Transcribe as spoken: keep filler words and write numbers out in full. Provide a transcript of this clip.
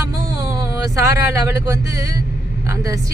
சாரா லெவலுக்கு வந்து அந்த.